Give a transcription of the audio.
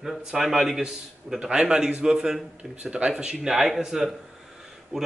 Ne? Zweimaliges oder dreimaliges Würfeln, da gibt es ja drei verschiedene Ereignisse. Oder